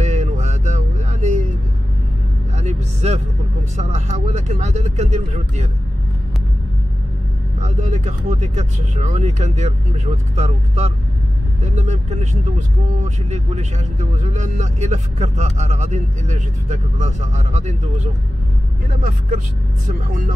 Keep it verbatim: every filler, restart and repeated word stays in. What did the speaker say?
وهذا يعني يعني بزاف نقول لكم الصراحة، ولكن مع ذلك كندير المجهود ديالي. مع ذلك اخوتي كتشجعوني كندير مجهود كثر وكثر، لأن ما يمكننيش ندوز كلشي اللي يقول لي شي حاجة ندوزو، لأن الا فكرتها راه غادي، الا جيت في ذاك البلاصة راه غادي ندوزو، الا ما فكرتش تسمحوا لنا.